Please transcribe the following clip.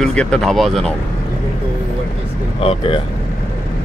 You'll get the dhabas and all. Even though work is in Okay.